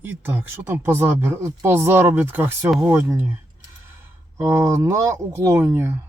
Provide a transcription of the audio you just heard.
І так, що там по заробітках сьогодні? На Уклоні.